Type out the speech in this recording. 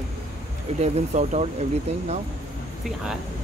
It has been sorted out everything now. See,